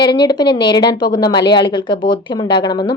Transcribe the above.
തെരഞ്ഞെടുപ്പിനെ നേരിടാൻ പോകുന്ന മലയാളികൾക്ക് ബോധ്യമുണ്ടാകണമെന്നും.